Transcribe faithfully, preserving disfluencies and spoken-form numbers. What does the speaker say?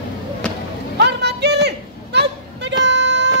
Hormat kiri, tegak.